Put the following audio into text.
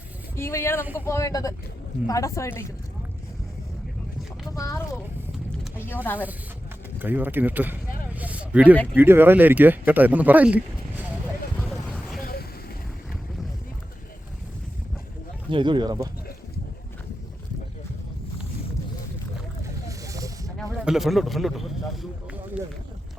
ഈ വഴിയാണ് നമുക്ക് പോവേണ്ടത്. തടസ്സമായിട്ടിരിക്കുന്നു. ഒന്ന് മാറുമോ? അയ്യോ, ദാ വരുന്നു. കൈ ഇറക്കി നിട്ട്. വീഡിയോ വേറെ ഇല്ലായിരിക്കുവേ കേട്ടാ, എന്നൊന്നും പറയില്ലേ. ഞാൻ ഇതുവഴി കയറാം, പാ. അല്ല, ഫ്രണ്ടിലോട്ടോ ഫ്രണ്ടിലോട്ടോ.